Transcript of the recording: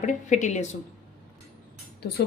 આપણે ફેટી લેશું. તો.